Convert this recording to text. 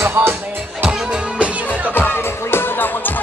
The heartland. I'm the main reason that the market in Cleveland. I want.